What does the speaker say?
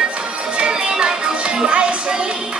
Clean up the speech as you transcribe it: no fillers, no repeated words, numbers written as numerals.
与爱心。